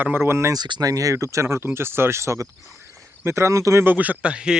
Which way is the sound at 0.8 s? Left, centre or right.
Right.